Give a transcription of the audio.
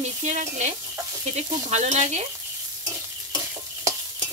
মিশিয়ে রাখলে খেতে খুব ভালো লাগে।